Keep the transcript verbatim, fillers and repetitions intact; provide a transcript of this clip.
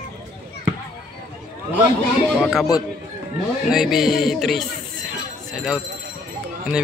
Wakabot. nine tres. Side out.